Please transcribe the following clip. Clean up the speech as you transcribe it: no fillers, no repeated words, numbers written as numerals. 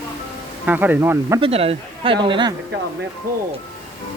หาเขาได้นอน มันเป็นจังไดไผเบิ่งเลยนะ เจ้าแมคโคร